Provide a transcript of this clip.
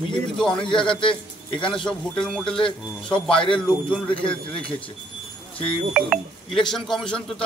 BJP তো অনেক জায়গাতে এখানে সব হোটেল মোটেলে সব বাইরের লোকজন রেখেছে। সেই ইলেকশন কমিশন তো।